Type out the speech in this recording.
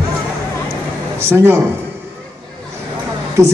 Señor, tus